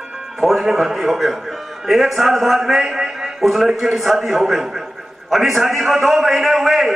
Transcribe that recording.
फौज में भर्ती हो गया। एक साल बाद में उस लड़के की शादी हो गई। अभी शादी को 2 महीने हुए।